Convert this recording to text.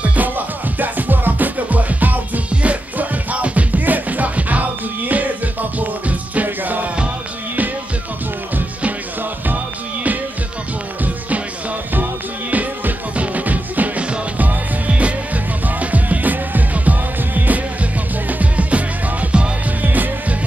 The color, that's what I'm thinking, but I'll do years, I'll do years, I'll do years if I pull this trigger. I'll do years if I pull this trigger. I'll do years if I pull this trigger. I'll do years if I pull this trigger. I'll do years if I, I'll do years if I, I'll do years if I pull this trigger. I'll do years if I.